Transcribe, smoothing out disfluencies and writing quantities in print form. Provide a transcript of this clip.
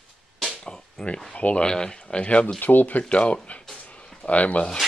Oh, wait, hold on. I have the tool picked out. I'm